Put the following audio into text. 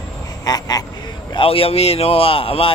How you mean, no?